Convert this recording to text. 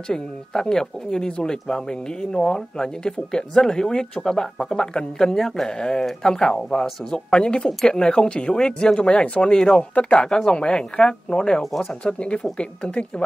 Trình tác nghiệp cũng như đi du lịch, và mình nghĩ nó là những cái phụ kiện rất là hữu ích cho các bạn mà các bạn cần cân nhắc để tham khảo và sử dụng. Và những cái phụ kiện này không chỉ hữu ích riêng cho máy ảnh Sony đâu, tất cả các dòng máy ảnh khác nó đều có sản xuất những cái phụ kiện tương thích như vậy.